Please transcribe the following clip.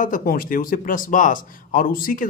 तक पहुंचती है, उसे प्रश्वास, और उसी के।